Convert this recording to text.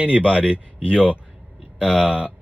Anybody your